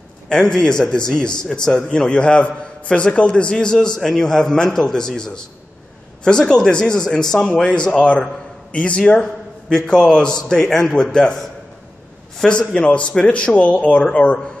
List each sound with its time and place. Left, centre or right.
0.3 s a man's voice: centre
12.4 s speech: centre